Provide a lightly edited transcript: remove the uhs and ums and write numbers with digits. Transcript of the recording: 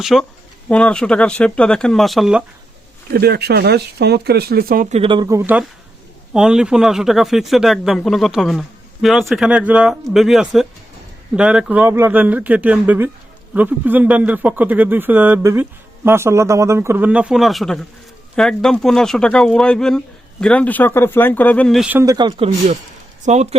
1500 টাকার শেপটা দেখেন মাশাল্লাহ, কেডি 128, চমৎকার স্টাইলের চমৎকার গেটাপের কবুতর, অনলি 1500 টাকা ফিক্সড, একদম কোনো কথা হবে না। ভিউয়ার্স, এখানে একজোড়া বেবি আছে, ডাইরেক্ট র ব্লাড লাইনের KTM baby, Rafiq pigeon ব্যান্ডের পক্ষ থেকে 2 ফেদারের বেবি, মাশাল্লাহ, দামাদামি করবেন না, 1500 টাকা, একদম 1500 টাকা। উড়াইবেন, গ্যারান্টি সহকারে ফ্লাইং করাবেন, নিঃসন্দেহে কালেক্ট করবেন ভিউয়ার্স, চমৎকার।